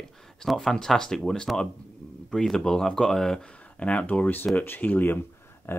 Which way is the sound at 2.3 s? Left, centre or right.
Centre.